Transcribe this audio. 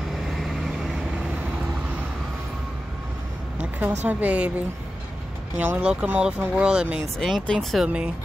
Here comes my baby. The only locomotive in the world that means anything to me.